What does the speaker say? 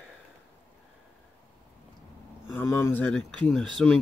My mum's had to clean a swimming